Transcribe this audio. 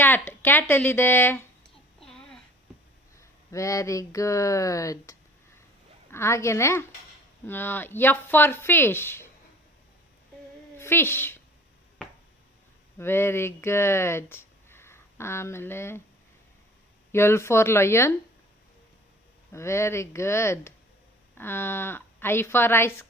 Cat. Cat ಎಲ್ಲಿದೆ? Very good. ಹಾಗೇನೆ F for fish. Fish, very good. ಆಮೇಲೆ L for lion, very good. I for ice.